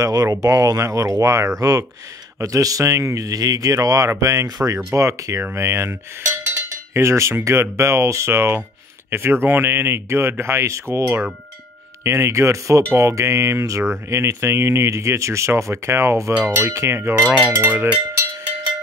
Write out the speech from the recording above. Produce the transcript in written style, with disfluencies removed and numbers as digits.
That little ball and that little wire hook. But this thing, you get a lot of bang for your buck here, man. These are some good bells, so if you're going to any good high school or any good football games or anything, you need to get yourself a Calvel. You can't go wrong with it.